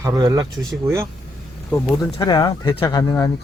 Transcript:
바로 연락 주시고요. 또 모든 차량 대차 가능하니까.